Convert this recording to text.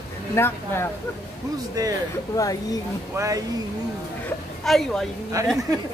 Knock, knock. Who's there? Waying. Why who? Ay, waying. Ay.